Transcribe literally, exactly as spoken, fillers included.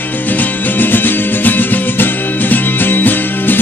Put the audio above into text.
(no speech)